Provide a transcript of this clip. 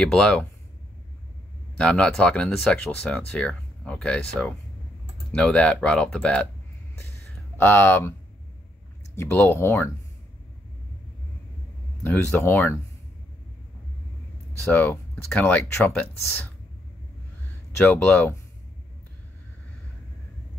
You blow. Now, I'm not talking in the sexual sense here. Okay, so know that right off the bat. You blow a horn. Who's the horn? So it's kind of like trumpets. Joe Blow.